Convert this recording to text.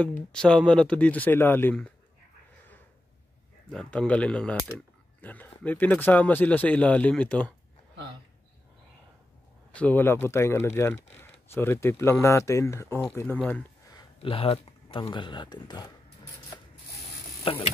Pinagsama na to dito sa ilalim. Yan, tanggalin lang natin. Yan. May pinagsama sila sa ilalim ito. So wala po tayong ano dyan. So retip lang natin. Okay naman. Lahat tanggal natin to. Tanggal.